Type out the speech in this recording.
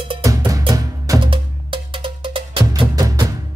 (no speech)